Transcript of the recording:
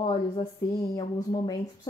Olhos, assim, em alguns momentos.